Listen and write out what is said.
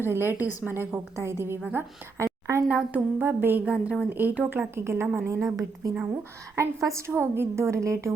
Relatives ಮನೆಗೆ ಹೋಗ್ತಾ ಇದ್ದೀವಿ ಇವಾಗ. ಆ್ಯಂಡ್ ನಾವು ತುಂಬ ಬೇಗ, ಅಂದರೆ ಒಂದು 8 ಓ ಕ್ಲಾಕಿಗೆಲ್ಲ ಮನೇನ ಬಿಟ್ವಿ ನಾವು. ಆ್ಯಂಡ್ ಫಸ್ಟ್ ಹೋಗಿದ್ದು ರಿಲೇಟಿವ್.